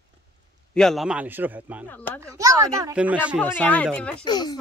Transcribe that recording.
يلا معلش ربحت معنا. يلا يلا دورك. تنمشيها ثاني دورة.